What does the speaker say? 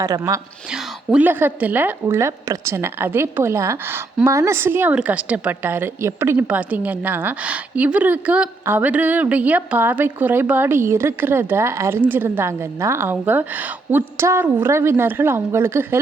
உலகத்தில் உள்ள பிரச்சனை. அதே போல் மனசுலேயும் அவர் கஷ்டப்பட்டார். எப்படின்னு பார்த்தீங்கன்னா, இவருக்கு அவருடைய பார்வை குறைபாடு இருக்கிறத அறிஞ்சிருந்தாங்கன்னா அவங்க உற்றார் உறவினர்கள் அவங்களுக்கு.